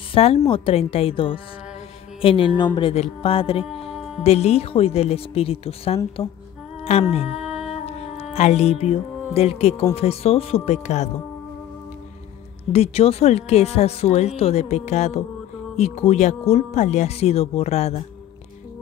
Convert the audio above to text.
Salmo 32. En el nombre del Padre, del Hijo y del Espíritu Santo. Amén. Alivio del que confesó su pecado. Dichoso el que es absuelto de pecado y cuya culpa le ha sido borrada.